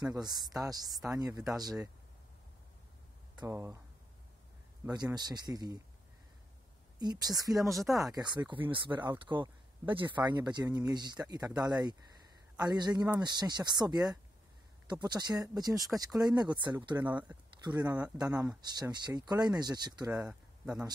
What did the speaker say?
Stanie, wydarzy, to będziemy szczęśliwi. I przez chwilę może tak, jak sobie kupimy super autko, będzie fajnie, będziemy nim jeździć i tak dalej, ale jeżeli nie mamy szczęścia w sobie, to po czasie będziemy szukać kolejnego celu, który da nam szczęście i kolejnej rzeczy, które da nam.